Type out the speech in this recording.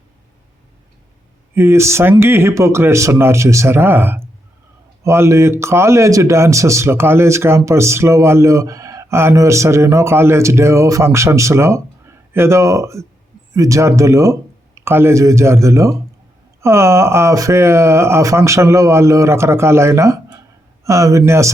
ఈ సంఘీ హిపోక్రేట్స్ ఉన్నారు చూసారా, వాళ్ళు ఈ కాలేజ్ డాన్సెస్లో, కాలేజ్ క్యాంపస్లో వాళ్ళు యానివర్సరీనో కాలేజ్ డే ఫంక్షన్స్లో ఏదో విద్యార్థులు, కాలేజ్ విద్యార్థులు ఆ ఫంక్షన్లో వాళ్ళు రకరకాలైన విన్యాసాలు.